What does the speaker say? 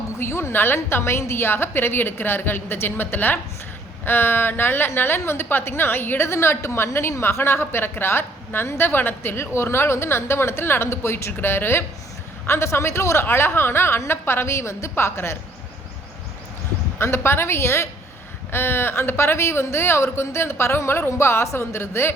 குகியும் நலன் தமைந்தியாக பிறவி எடுக்கிறார்கள் இந்த ஜென்மத்தில். நளன் வந்து பார்த்திங்கன்னா இடது நாட்டு மன்னனின் மகனாக பிறக்கிறார். நந்தவனத்தில் ஒரு நாள் வந்து நந்தவனத்தில் நடந்து போயிட்டுருக்கிறாரு. அந்த சமயத்தில் ஒரு அழகான அன்னப்பறவையை வந்து பார்க்குறாரு. அந்த பறவை வந்து அவருக்கு வந்து அந்த பறவை மேலே ரொம்ப ஆசை வந்துடுது.